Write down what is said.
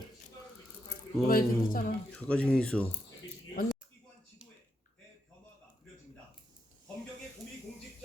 노라이드 했잖아. 저까지 있어.